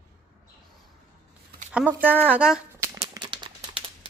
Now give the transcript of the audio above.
밥 먹자, 아가.